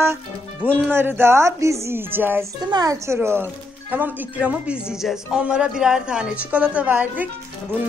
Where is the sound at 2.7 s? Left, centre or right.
Right.